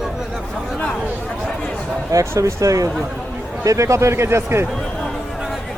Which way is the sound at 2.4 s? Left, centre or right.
Right.